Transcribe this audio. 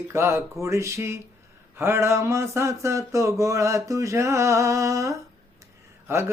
का खुडशी हाडामासाचा तो गोळा तुझ्या. अग.